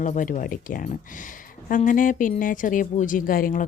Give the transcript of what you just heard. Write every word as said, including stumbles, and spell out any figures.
പരിപാടിയൊക്കെയാണ്. അങ്ങനെ പിന്നെ ചെറിയ പൂജയും കാര്യങ്ങളൊക്കെ.